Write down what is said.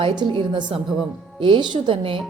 വയറ്റിൽ ഇരുന്ന സംഭവം യേശു തന്നെ.